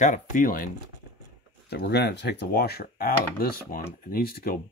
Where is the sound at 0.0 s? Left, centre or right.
Left.